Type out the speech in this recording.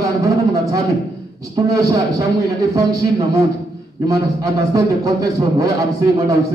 Ni vona ku mi nga tshami xitulu xa n'wina i function namuntlha. You must understand the context from where I'm saying what I'm saying.